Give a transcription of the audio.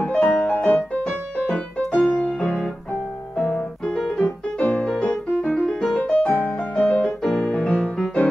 (no speech)